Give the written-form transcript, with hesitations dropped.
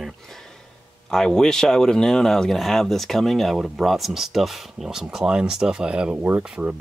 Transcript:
I wish I would have known I was going to have this coming. I would have brought some stuff, you know, some Klein stuff I have at work for a